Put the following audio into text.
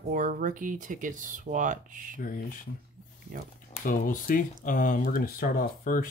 Or rookie ticket swatch. Variation. Yep. So we'll see. We're going to start off first.